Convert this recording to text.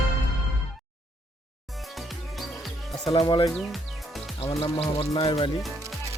আসসালামু আলাইকুম, আমার নাম মোহাম্মদ নায়েব আলী।